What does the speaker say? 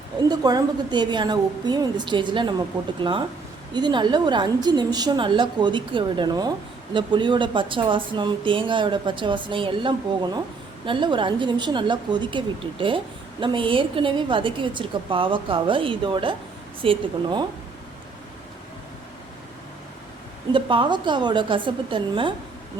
இந்த குழம்புக்கு தேவையான உப்பையும் இந்த ஸ்டேஜில் நம்ம போட்டுக்கலாம். இது நல்ல ஒரு 5 நிமிஷம் நல்லா கொதிக்க விடணும். இந்த புளியோட பச்சை வாசனம், தேங்காயோட பச்சை வாசனை எல்லாம் போகணும். நல்ல ஒரு 5 நிமிஷம் நல்லா கொதிக்க விட்டுட்டு நம்ம ஏற்கனவே வதக்கி வச்சுருக்க பாவக்காவை இதோட சேர்த்துக்கணும். இந்த பாவக்காவோட கசப்புத்தன்மை.